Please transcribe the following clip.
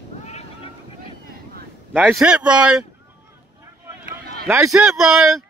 Nice hit, Ryan. Nice hit, Ryan.